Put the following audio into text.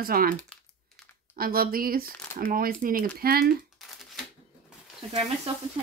Amazon. I love these. I'm always needing a pen. So I grab myself a pen.